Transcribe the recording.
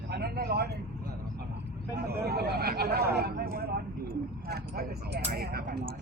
อันนั้นได้100 เป็นเหมือนเดิมเลย ให้100 อยู่ ถ้าเกิดแก่ให้800